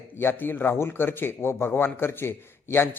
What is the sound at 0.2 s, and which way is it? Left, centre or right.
A man's voice, left.